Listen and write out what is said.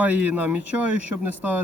Я її намічаю, щоб не ставити.